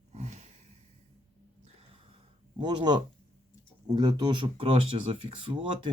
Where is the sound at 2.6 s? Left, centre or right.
Centre.